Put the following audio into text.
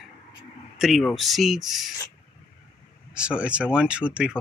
3 row seats. So it's a 1, 2, 3, 4,